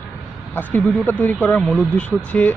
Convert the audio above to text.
আজকের ভিডিওটা তৈরি করার মূল উদ্দেশ্য হচ্ছে